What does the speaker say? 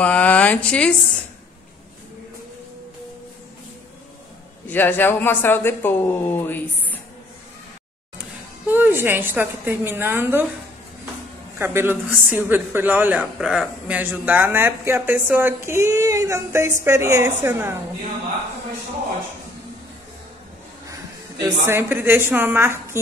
Antes. Já já vou mostrar o depois. Ui, gente, tô aqui terminando o cabelo do Silvio, ele foi lá olhar pra me ajudar, né? Porque a pessoa aqui ainda não tem experiência, não. Tem a marca, mas tá ótimo. Eu sempre deixo uma marquinha.